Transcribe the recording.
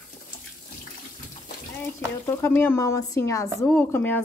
Gente, eu tô com a minha mão assim azul, com as minhas